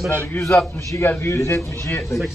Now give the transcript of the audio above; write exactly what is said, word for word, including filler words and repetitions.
yüz altmışı geldi, yüz yetmişi.